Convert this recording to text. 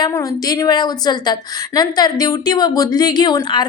म्हणून 3 वेळा उचलतात. नंतर दिवटी व बुधली घेऊन.